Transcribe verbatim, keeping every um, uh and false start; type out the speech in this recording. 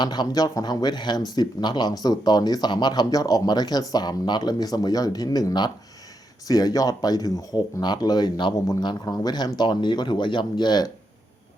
ทำยอดของทางเวสต์แฮม สิบ นัดหลังสุดตอนนี้สามารถทำยอดออกมาได้แค่ สาม นัด และมีเสมอยอดอยู่ที่ หนึ่ง นัด เสียยอดไปถึง หก นัดเลยนะผมผลงานของทางเวสต์แฮมตอนนี้ก็ถือว่าย่ำแย่